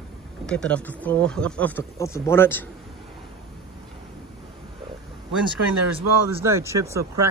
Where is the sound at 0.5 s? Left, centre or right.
Centre.